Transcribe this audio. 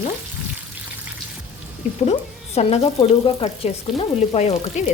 ఇప్పుడు సన్నగా పొడవుగా కట్ చేసుకున్న ఉల్లిపాయ ఒకటి.